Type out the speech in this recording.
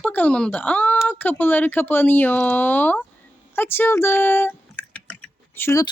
Bakalım onu da. Aa, kapıları kapanıyor. Açıldı. Şurada.